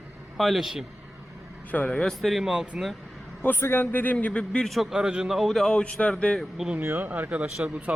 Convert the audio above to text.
Paylaşayım. Şöyle göstereyim altını. Volkswagen dediğim gibi birçok aracında, Audi A3'lerde bulunuyor arkadaşlar bu.